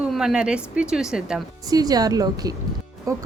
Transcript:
మన రెసిపీ చూసేద్దాం. మిక్సీ జార్లోకి ఒక